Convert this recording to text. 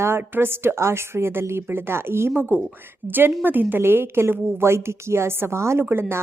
Trust ಆಶ್ರಯದಲ್ಲಿ ಬೆಳೆದ ಈ ಮಗು ಜನ್ಮದಿಂದಲೇ ಕೆಲವು ವೈದ್ಯಕೀಯ ಸವಾಲುಗಳನ್ನು.